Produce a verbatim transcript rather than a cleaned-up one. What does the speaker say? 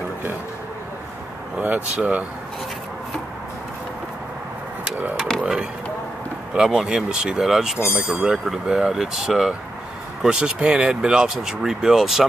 Okay. Well, that's, uh, get that out of the way. But I want him to see that. I just want to make a record of that. It's, uh, of course, this pan hadn't been off since rebuilt. Some